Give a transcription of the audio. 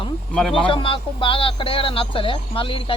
మరి చూసాం, మాకు బాగా అక్కడ ఏడ నచ్చలే. మళ్ళీ ఈడికి.